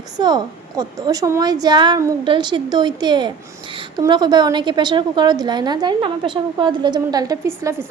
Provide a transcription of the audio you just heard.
দেখছো কত সময় যার মুগ ডাল সিদ্ধ হইতে। তোমরা কইবা অনেকে প্রেশার কুকারও দিলাই না, জানি না, আমার প্রেশার কুকারও দিলে যেমন ডালটা পিছলা।